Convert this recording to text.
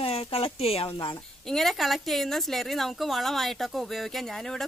Collect ചെയ്യാവുന്നതാണ്. ഇങ്ങനെ collect ചെയ്യുന്ന സ്ലറി നമുക്ക് വളമായിട്ടൊക്കെ ഉപയോഗിക്കാം. ഞാനിവിടെ